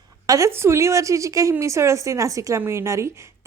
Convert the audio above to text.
आता चुलीवरची जी काही मिसळ असते नाशिकला मिळणारी.